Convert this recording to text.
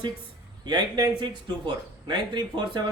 6896249347.